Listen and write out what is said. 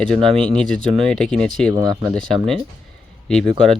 এজন্য আমি নিজের জন্য এটা কিনেছি এবং আপনাদের সামনে রিভিউ করার।